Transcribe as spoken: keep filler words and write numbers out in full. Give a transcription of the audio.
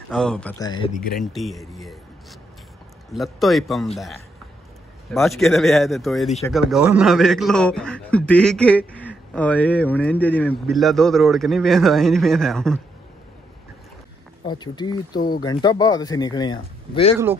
ओ पता है, ਇਹਦੀ ਗਰੰਟੀ ਹੈ ਜੀ, ਇਹ ਲੱਤੋਂ ਹੀ ਪਾਉਂਦਾ ਹੈ। ਬਚ ਕੇ ਰਵੇ ਤੇ ਤੋ ਇਹਦੀ ਸ਼ਕਲ ਗੌਰ ਨਾਲ ਵੇਖ ਲਓ, ਠੀਕ ਹੈ। ਓਏ ਹੁਣ ਇੰਜ ਜਿਵੇਂ ਬਿੱਲਾ ਦੁੱਧ ਰੋੜ ਕੇ ਨਹੀਂ ਵੇਖਦਾ, ਇੰਜ ਵੇਖਦਾ। ਹੁਣ ਆ ਛੁੱਟੀ ਤੋਂ ਘੰਟਾ ਬਾਅਦ ਅਸੀਂ ਨਿਕਲੇ ਆ, ਵੇਖ ਲਓ।